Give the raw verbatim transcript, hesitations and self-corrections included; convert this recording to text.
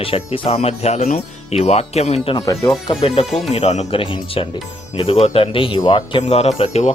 శక్తి సామర్థ్యాలను ఈ వాక్యం వింటున్న ప్రతి ఒక్క బిడ్డకు మీరు అనుగ్రహించండి. ఇదిగో తండ్రి, ఈ వాక్యం ద్వారా ప్రతి ఒక్క